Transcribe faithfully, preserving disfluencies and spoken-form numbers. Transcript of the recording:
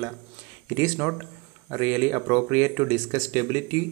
It is not really appropriate to discuss stability.